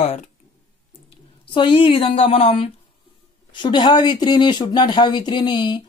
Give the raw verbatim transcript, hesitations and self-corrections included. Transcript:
So ఈ విధంగా మనం should have V త్రీని, should not have V త్రీని.